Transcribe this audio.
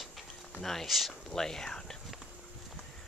Nice layout.